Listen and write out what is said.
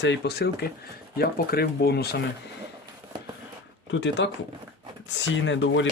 Цієї посилки я покрив бонусами. Тут і так ціни доволі.